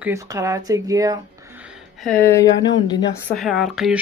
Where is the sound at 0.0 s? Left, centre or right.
Centre.